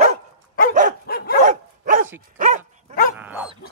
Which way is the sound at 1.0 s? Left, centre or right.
Left.